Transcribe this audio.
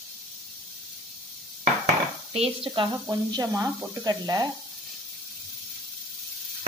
டேஸ்ட்டுக்காக கொஞ்சமாக பொட்டுக்கடலை.